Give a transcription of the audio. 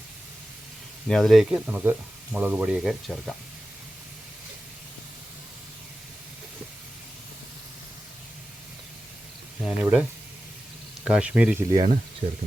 ഇനി അതിലേക്ക് നമുക്ക് മുളക് പൊടിയൊക്കെ ചേർക്കാം. ഞാനിവിടെ കാശ്മീരി ചില്ലിയാണ് ചേർക്കുന്നത്.